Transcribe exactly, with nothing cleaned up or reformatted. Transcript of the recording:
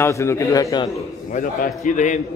Sinuca do Recanto. Mais uma partida, hein?